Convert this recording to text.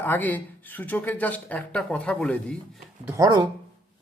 আগে সূচকের জাস্ট একটা কথা বলে দিই। ধরো।